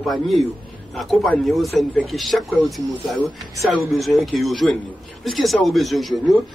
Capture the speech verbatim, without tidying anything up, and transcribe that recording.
Akonpanye yo. Akonpanye yo, sa nou fè ke chak fwa yo timoun sa yo, sa yo bezwen ke yo jwenn yo. Piske sa yo bezwen jwenn yo.